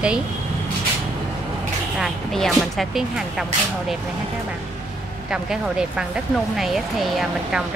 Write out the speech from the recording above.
Ký. Rồi bây giờ mình sẽ tiến hành trồng cây hồ điệp này ha các bạn. Trồng cây hồ điệp bằng đất nung này thì mình trồng.